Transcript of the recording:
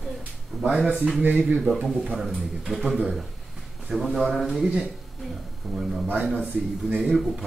마이너스 2분의 1을 몇 번 곱하라는 얘기야? 몇 번 더해라? 세 번 더하라는 얘기지? 네. 그럼 얼마? 마이너스 2분의 1 곱하기.